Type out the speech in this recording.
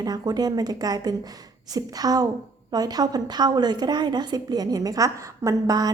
อนาคตเนี่ยมันจะกลายเป็น 10 เท่า100เท่าพันเท่าเลยก็ได้นะ10 เหรียญเห็นไหมคะ มันบาน